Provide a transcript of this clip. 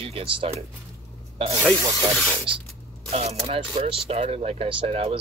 You get started? What categories? When I first started, like I said, I was